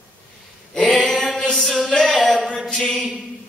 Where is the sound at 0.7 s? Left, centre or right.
Centre.